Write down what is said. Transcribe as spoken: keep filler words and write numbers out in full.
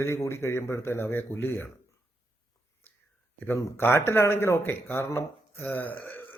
കൂടി കഴിയുമ്പോഴത്തേന് അവയെ കൊല്ലുകയാണ്. ഇപ്പം കാട്ടിലാണെങ്കിൽ ഓക്കെ, കാരണം.